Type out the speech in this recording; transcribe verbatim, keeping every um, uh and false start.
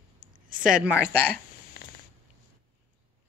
Said Martha.